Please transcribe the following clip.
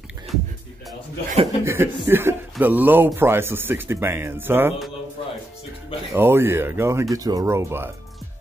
$50,000. The low price of 60 bands, huh? Low, low price, 60 bands. Oh yeah, go ahead and get you a robot.